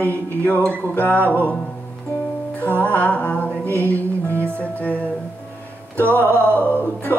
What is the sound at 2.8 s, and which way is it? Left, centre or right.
Music, left.